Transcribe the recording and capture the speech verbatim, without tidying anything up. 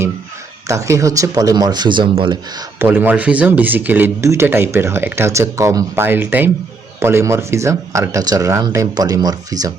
তাকে হচ্ছে পলিমরফিজম বলে। পলিমরফিজম বেসিক্যালি দুইটা টাইপের হয়, একটা হচ্ছে compile time polymorphism আর একটা হচ্ছে run time polymorphism.